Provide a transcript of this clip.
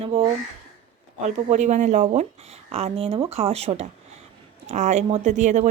নেবো অল্প পরিমাণে লবণ আর নিয়ে নেবো খাওয়ার সোডা। আর এর মধ্যে দিয়ে দেবো।